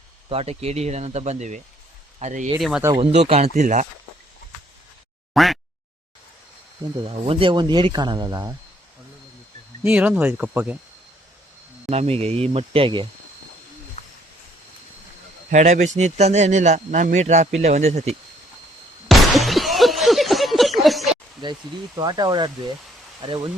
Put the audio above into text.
ತೋಟಕ್ಕೆ ಏಡಿ ಹಿಡೋಣ ಬಂದಿವಿ, ಆದರೆ ಏಡಿ ಮಾತ್ರ ಒಂದೂ ಕಾಣ್ತಿಲ್ಲ. ಎಂತದ, ಒಂದೇ ಒಂದು ಏಡಿ ಕಾಣಲ್ಲ. ನೀರೊಂದು ಹೋಯ್ತು ಕಪ್ಪಗೆ ನಮಗೆ ಈ ಮಟ್ಟೆಗೆ. ಹೆಡೆ ಬಿಸಿ ನಿತ್ತಂದ್ರೆ ಏನಿಲ್ಲ, ನಾ ಮೀಟ್ರ್ ಹಾಪಿಲ್ಲ ಒಂದೇ ಸತಿ. ಗೈಸ್, ಇಡೀ ತೋಟ ಓಡಾಡ್ದ್ವಿ, ಅರೆ. ಒಂದು.